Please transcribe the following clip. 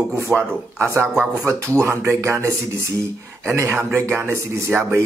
Akufo-Addo asa akɔfa 200 Ghana cedis yi ɛne 100 Ghana cedis yi aba yi.